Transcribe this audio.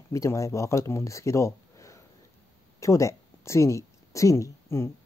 見てもらえばわかると思うんですけど、今日でついに、ついに、うん。